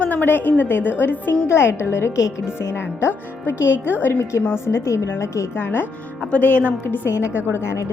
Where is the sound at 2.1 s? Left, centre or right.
Left.